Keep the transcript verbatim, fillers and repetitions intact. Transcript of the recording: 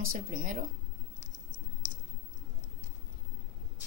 El primero.